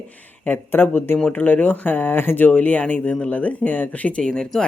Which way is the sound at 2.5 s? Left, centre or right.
Left.